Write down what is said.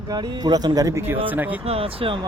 পুরাতন গাড়ি বিক্রি হচ্ছে নাকি? আছে আমার।